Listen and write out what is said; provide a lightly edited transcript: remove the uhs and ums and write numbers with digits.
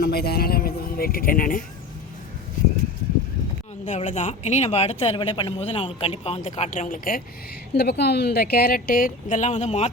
நம்ம இதை அதனால் இது வந்து வெட்டிட்டேன் நான் வந்து அவ்வளோதான். இனி நம்ம அடுத்த அறுவடை பண்ணும்போது நான் உங்களுக்கு கண்டிப்பாக வந்து காட்டுறேன் உங்களுக்கு. இந்த பக்கம் இந்த கேரட்டு இதெல்லாம் வந்து.